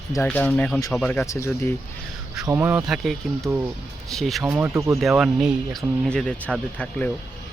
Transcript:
যার কারণে এখন সবার কাছে যদি সময়ও থাকে কিন্তু সেই সময়টুকু দেওয়ার নেই এখন নিজেদের ছাদে থাকলেও।